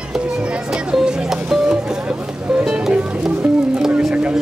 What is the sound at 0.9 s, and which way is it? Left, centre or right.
Music, centre.